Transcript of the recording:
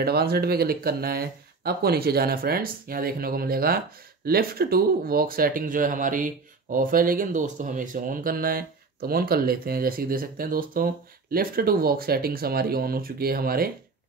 Advanced पे click करना है, आपको नीचे जाना है फ्रेंड्स। यहाँ देखने को मिलेगा lift to walk setting जो है हमारी ऑफ है, लेकिन दोस्तों हमें इसे ऑन करना है, तो ऑन कर लेते हैं। जैसे कि देख सकते हैं दोस्तों lift to walk settings हमारी ऑन हो चुकी है हमारे।